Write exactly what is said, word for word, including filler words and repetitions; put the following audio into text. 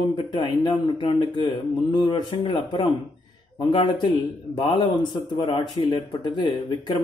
பெற்ற ஐந்தாம் நூற்றாண்டுக்கு முன்னூறு வருஷங்கள் அப்புறம் வங்காளத்தில் பால வம்சத்தவர் ஆட்சியில் ஏற்பட்டது விக்ரம.